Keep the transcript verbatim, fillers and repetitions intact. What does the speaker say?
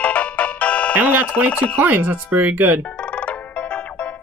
And we got twenty-two coins. That's very good.